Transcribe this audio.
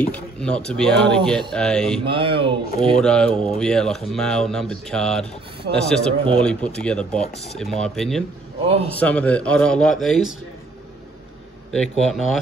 Not to be able to get a male auto or, yeah, like a male numbered card. That's just a poorly put together box, in my opinion. Oh. Some of the, I like these. They're quite nice.